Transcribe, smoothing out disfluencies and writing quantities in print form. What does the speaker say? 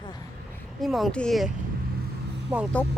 ค่ะนี่หมองที่ หมองตก